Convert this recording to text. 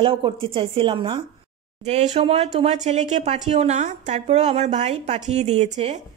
Allow করতে চাইছিলাম না যে এ সময় তোমার ছেলেকে পাঠিও না, তারপরেও আমার ভাই পাঠিয়ে দিয়েছে।